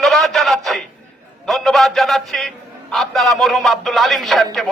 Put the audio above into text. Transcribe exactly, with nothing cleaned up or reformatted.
ধন্যবাদ জানাচ্ছি, ধন্যবাদ জানাচ্ছি আপনারা মরহুম আব্দুল আলিম সাহেবকে।